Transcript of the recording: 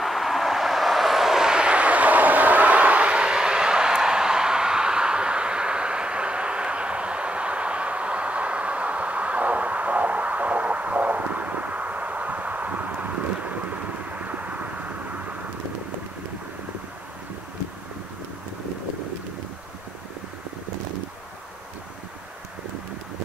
(no speech)